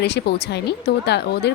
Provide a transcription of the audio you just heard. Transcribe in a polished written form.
এসে পৌঁছায়নি। তো ওদের।